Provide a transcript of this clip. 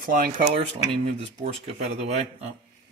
Flying colors. Let me move this borescope out of the way. Oh.